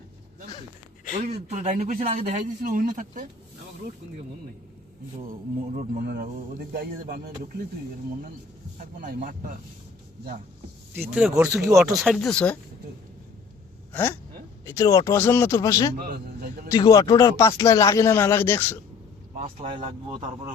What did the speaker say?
ওই তোর ডাইনে কইছিল আগে দেখাই দিছিল ওইনে থাকতে। আমার রোড কোন দিকে মন নাই। কিন্তু রোড মনে রাখ, ওদিক দিয়ে যে বামে ঢুকলি তুই এর মনে থাকবো না এই মাঠটা যা। তুই তোর ঘরছো কি অটো সাইড দিছ? হ্যাঁ, এ তোর অটো আছে না তোর পাশে? তুই কি অটোটার 5 লাই লাগে না না লাগে দেখছো? 5 লাই লাগবো তারপরে।